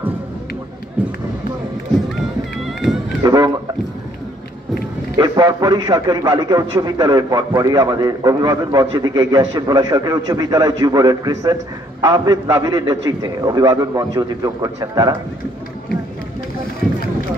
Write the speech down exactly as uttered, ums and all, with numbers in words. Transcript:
এবং এর পরপরই সরকারি বালিকা উচ্চ বিদ্যালয়ের পরপরই আমাদের অভিবাদন মঞ্চের দিকে এগিয়ে আসছেন ভোলা সরকারি উচ্চ বিদ্যালয় যুব রেড ক্রিসেন্ট আহমেদ নাবিলের নেতৃত্বে অভিবাদন মঞ্চ অতিক্রম করছেন তারা।